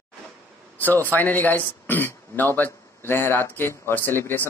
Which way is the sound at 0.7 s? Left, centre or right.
Left.